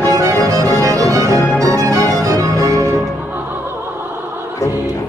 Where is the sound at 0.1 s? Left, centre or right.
Right.